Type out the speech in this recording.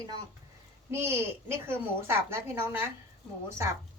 พี่น้อง นี่คือหมูสับนะพี่น้องนะ หมูสับ